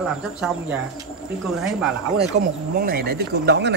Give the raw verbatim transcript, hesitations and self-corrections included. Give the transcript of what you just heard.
Làm sắp xong và Tí Cương thấy bà lão ở đây có một món này để Tí Cương đón cái này.